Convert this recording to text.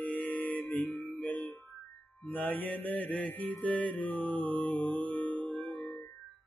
നിങ്ങൾ നയനരഹിതരോ?